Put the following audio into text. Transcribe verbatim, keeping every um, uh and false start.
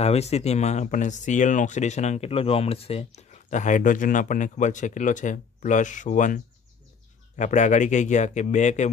આવી સ્થિતિમાં આપણને સીએલનો ઓક્સિડેશન અંક કેટલો જોવા મળશે? તો હાઇડ્રોજન આપણને ખબર છે કેટલો છે, પ્લસ વન. આપણે આગળ કહી ગયા કે બે કે.